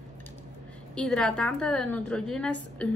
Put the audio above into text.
Hidratante de Neutrogena.